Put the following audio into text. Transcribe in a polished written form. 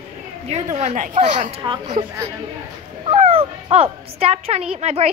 You're the one that kept on talking about him. Oh, stop trying to eat my bracelet.